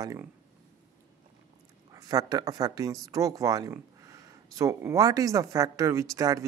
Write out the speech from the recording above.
Factor affecting stroke volume. So what is the factor which that will